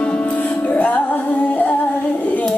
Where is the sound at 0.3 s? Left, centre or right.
Left.